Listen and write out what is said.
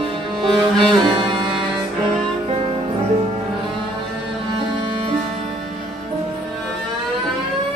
(no speech)